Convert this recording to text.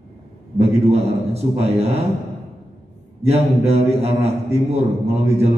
Bagi dua arahnya supaya yang dari arah timur melalui jalur